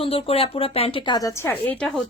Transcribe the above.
সুন্দর করে আপুরা প্যান্টে কাজ আছে। আর এটা হচ্ছে।